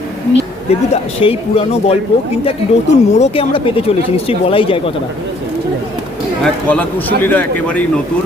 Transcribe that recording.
দেবুদা, সেই পুরানো গল্প কিন্তু এক নতুন মোড়কে আমরা পেতে চলেছি, নিশ্চয়ই বলাই যায় কথাটা। হ্যাঁ, কলাকুশলীরা একেবারেই নতুন।